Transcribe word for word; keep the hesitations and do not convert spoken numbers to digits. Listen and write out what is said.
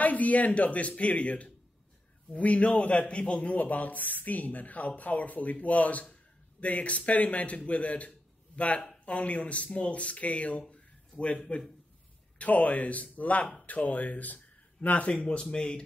By the end of this period, we know that people knew about steam and how powerful it was. They experimented with it, but only on a small scale with, with toys, lab toys. Nothing was made.